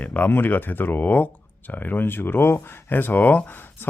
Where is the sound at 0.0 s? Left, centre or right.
Left.